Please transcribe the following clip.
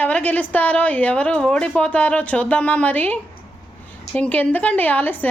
ఎవరు గెలుస్తారో ఎవరు ఓడిపోతారో చూద్దామా మరి? ఇంకెందుకండి ఆలస్యం.